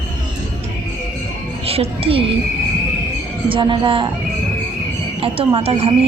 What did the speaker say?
সত্যি যারা এত মাথা ঘামিয়ে।